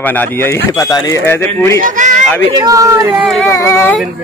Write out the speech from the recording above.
बना दिया ये, पता नहीं ऐसे पूरी अभी।